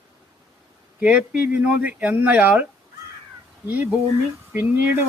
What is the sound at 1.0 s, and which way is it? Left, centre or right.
Speech, centre.